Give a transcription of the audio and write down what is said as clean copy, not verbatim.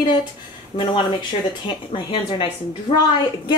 It. I'm going to want to make sure that my hands are nice and dry. Again.